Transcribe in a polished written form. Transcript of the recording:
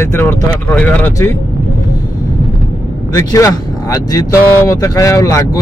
ଭିତରେ ବର୍ତ୍ତମାନ ରହିବାର ଅଛି। ଦେଖିବା, ଆଜି ତ ମତେ କାହିଁ ଆଉ ଲାଗୁ।